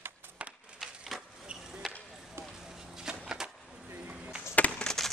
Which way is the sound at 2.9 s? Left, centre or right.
Centre.